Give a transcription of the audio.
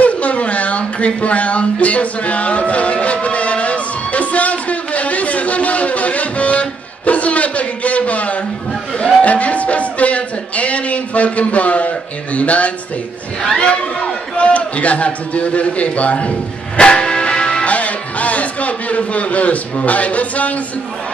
Just move around, creep around, dance around, fucking get bananas. It sounds good, but And this is a motherfucking gay bar. And if you're supposed to dance at any fucking bar in the United States, you're gonna have to do it at a gay bar. Alright, It's called Beautiful and Very Smooth. Alright, this song's.